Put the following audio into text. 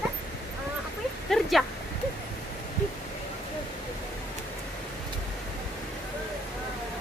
Apa ya? Terjah.